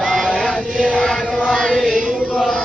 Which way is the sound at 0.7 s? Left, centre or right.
Centre.